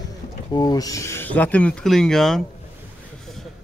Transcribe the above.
Xo'sh, затемнить qilingan.